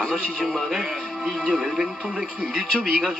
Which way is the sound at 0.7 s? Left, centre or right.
Centre.